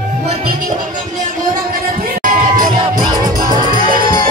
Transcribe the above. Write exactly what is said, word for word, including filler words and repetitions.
मोर दीदी को कम ले अगोरा करत है।